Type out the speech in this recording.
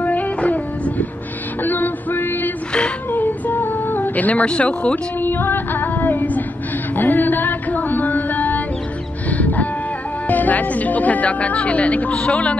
Dit nummer is zo goed. Wij zijn dus op het dak aan het chillen en ik heb zo lang